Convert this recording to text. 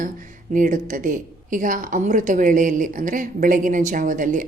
ನೀಡುತ್ತದೆ. ಈಗ ಅಮೃತ ವೇಳೆಯಲ್ಲಿ, ಅಂದರೆ ಬೆಳಗಿನ ಜಾವದಲ್ಲಿ.